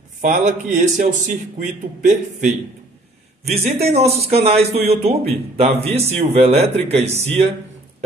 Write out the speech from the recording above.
Fala que esse é o circuito perfeito. Visitem nossos canais do YouTube, Davi Silva Elétrica e Cia,